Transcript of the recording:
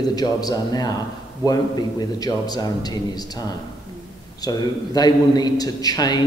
The jobs are now won't be where the jobs are in 10 years' time. So they will need to change.